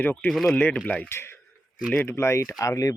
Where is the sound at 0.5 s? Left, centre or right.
Left.